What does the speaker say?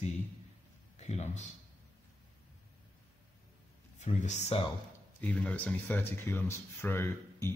Coulombs through the cell, even though it's only 30 coulombs through